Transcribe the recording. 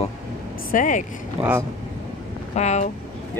Sick. Wow. Wow.